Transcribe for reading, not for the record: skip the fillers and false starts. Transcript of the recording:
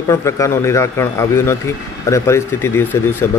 પણ પ્રકારનું નિરાકરણ આવ્યું નથી અને પરિસ્થિતિ દિવસે દિવસે.